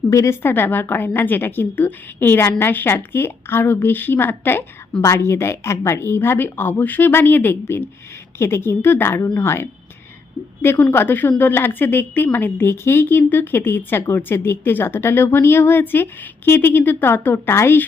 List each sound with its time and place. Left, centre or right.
0.1 s a woman's voice: left
0.4 s a woman's voice: left